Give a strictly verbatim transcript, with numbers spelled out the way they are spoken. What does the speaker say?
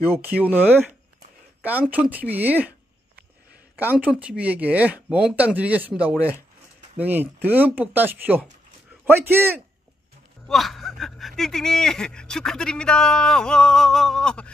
요 기운을 깡촌티비, 깡촌티비에게 몽땅 드리겠습니다. 올해 능이 듬뿍 따십시오. 화이팅! 와, 띵띵님 축하드립니다. 와.